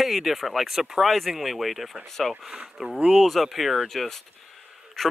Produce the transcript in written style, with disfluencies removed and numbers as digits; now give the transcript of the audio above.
Different, like surprisingly way different. So the rules up here are just